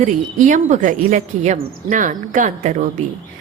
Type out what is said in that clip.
இயம்புக இலக்கியம். நான் காந்தரூபி.